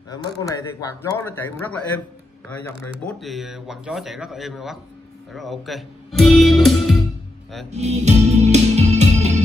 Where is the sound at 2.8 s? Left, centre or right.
Centre.